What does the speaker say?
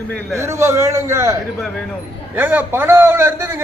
கிருபை வேணுங்க. கிருபை வேணும். ஏங்க பணம் அவ்வளவு இருந்ததுங்க.